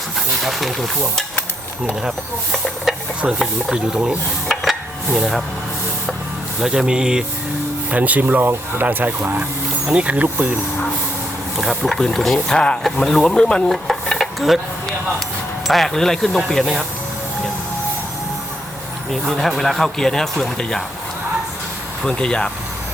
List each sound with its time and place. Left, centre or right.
0.4 s speech: centre
2.5 s speech: centre
3.7 s speech: centre
4.4 s a sound: centre
6.6 s speech: centre
7.9 s speech: right
11.5 s speech: centre
13.7 s stir: centre
15.6 s speech: centre
19.1 s speech: centre
22.0 s speech: centre